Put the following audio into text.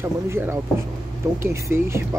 Chamando geral, pessoal. Então quem fez,